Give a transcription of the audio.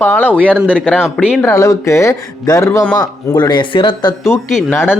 உயர்ந்திருக்கிறேன் அப்படின்ற அளவுக்கு கர்வமாக உங்களுடைய சிரத்தை தூக்கி நடந்து.